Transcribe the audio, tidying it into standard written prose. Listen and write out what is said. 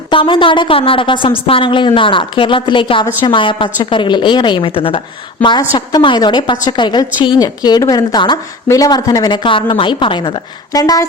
തമിഴ്നാട്, കർണാടക സംസ്ഥാനങ്ങളിൽ നിന്നാണ് കേരളത്തിലേക്ക് ആവശ്യമായ പച്ചക്കറികളിൽ ഏറെയും എത്തുന്നത്. മഴ ശക്തമായതോടെ പച്ചക്കറികൾ ചീഞ്ഞ് കേടുവരുന്നതാണ് വില വർധനവിന് കാരണമായി പറയുന്നത്. രണ്ടാഴ്ച.